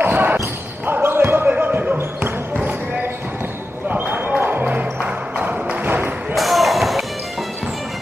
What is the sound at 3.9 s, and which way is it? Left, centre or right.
Basketball bounce, right.